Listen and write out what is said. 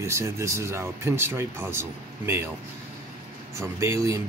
I said, this is our Pinestripe Puzzle male from Bailey and